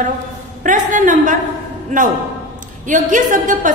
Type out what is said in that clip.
પ્રશ્ન નંબર 9, યોગ્ય શબ્દ.